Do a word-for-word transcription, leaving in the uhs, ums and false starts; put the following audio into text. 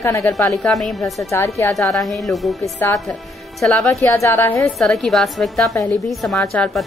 नगर पालिका में भ्रष्टाचार किया जा रहा है, लोगों के साथ छलावा किया जा रहा है। इस तरह की वास्तविकता पहले भी समाचार पत्र।